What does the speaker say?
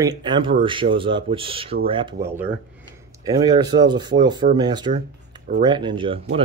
Emperor shows up, which Scrap Welder. And we got ourselves a foil Furmaster, Rat Ninja. What a